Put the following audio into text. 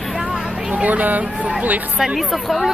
We worden verplicht. We zijn niet zo vrolijk.